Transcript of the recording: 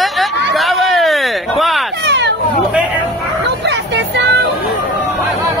Calma aí, quase. Não presta atenção.